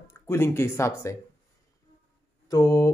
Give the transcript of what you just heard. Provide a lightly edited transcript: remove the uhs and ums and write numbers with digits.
Cooling के हिसाब से। तो।